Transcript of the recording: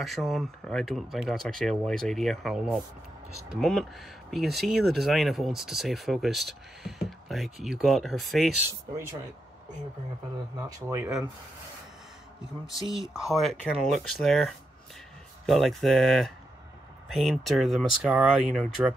On. I don't think that's actually a wise idea. I'll not just at the moment. But you can see the design if it wants to stay focused. Like, you got her face. Let me try maybe bring a bit of natural light in. You can see how it kind of looks there. You got like the paint or the mascara, you know, drip.